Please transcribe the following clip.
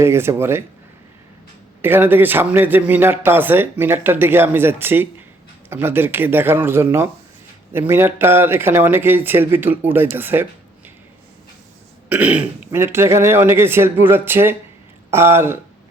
হয়ে গেছে পরে। এখানে দেখি সামনে যে মিনারটা আছে, মিনারটার দিকে আমি যাচ্ছি আপনাদেরকে দেখানোর জন্য। যে মিনারটার এখানে অনেকেই সেলফি উঠাইতেছে। মিনারটার এখানে অনেকেই সেলফি উঠাচ্ছে। আর।